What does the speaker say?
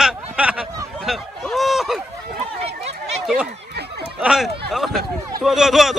Thua. Thua, thua, thua.